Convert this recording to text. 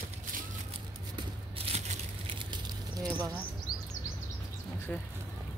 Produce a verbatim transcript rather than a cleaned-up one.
हे बघा असे.